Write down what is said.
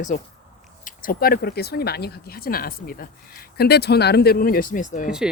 그래서 젓갈을 그렇게 손이 많이 가게 하지는 않았습니다. 근데 저 나름대로는 열심히 했어요. 그치.